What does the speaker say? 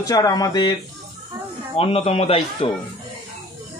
প্রচার আমাদের অন্যতম দায়িত্ব।